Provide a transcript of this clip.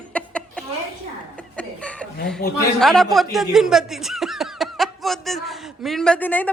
હું પોતે જ અરે, પોતે જ મીણબત્તી છે, પોતે જ મીણબત્તી નહીં.